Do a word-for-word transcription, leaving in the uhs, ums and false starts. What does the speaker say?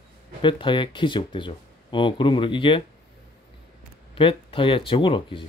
베타의 k제곱 되죠. 어, 그러므로 이게 베타의 제곱으로 바뀌지.